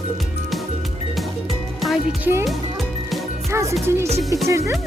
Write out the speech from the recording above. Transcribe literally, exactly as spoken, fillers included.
Aybüke, sen sütünü içip bitirdin.